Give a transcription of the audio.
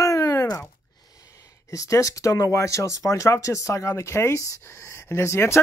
No. His disc, don't know why it shows SpongeBob, just like on the case. And there's the inside.